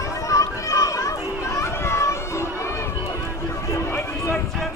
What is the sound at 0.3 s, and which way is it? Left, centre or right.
Children playing, left.